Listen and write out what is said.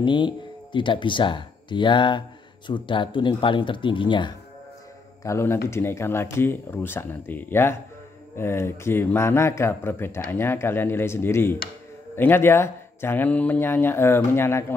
Ini tidak bisa, dia sudah tuning paling tertingginya. Kalau nanti dinaikkan lagi rusak nanti ya. Gimana perbedaannya kalian nilai sendiri. Ingat ya, jangan.